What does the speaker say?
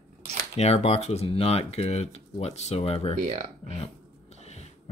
Yeah, our box was not good whatsoever. Yeah. Yeah.